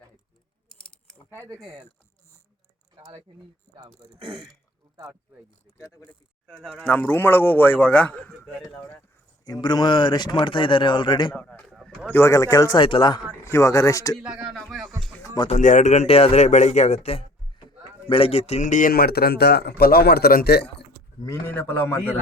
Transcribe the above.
ನಮ್ಮ ರೂಮ್ ಒಳಗೆ ಹೋಗುವ ಇವಾಗ. ಇಬ್ಬರು ರೆಸ್ಟ್ ಮಾಡ್ತಾ ಇದ್ದಾರೆ ಆಲ್ರೆಡಿ. ಇವಾಗೆಲ್ಲ ಕೆಲಸ ಆಯ್ತಲ್ಲ, ಇವಾಗ ರೆಸ್ಟ್. ಮತ್ತೊಂದು 2 ಗಂಟೆ ಆದರೆ ಬೆಳಗ್ಗೆ ಆಗುತ್ತೆ. ಬೆಳಗ್ಗೆ ತಿಂಡಿ ಏನು ಮಾಡ್ತಾರಂತ, ಪಲಾವ್ ಮಾಡ್ತಾರಂತೆ, ಮೀನಿನ ಪಲಾವ್ ಮಾಡ್ತಾರೆ.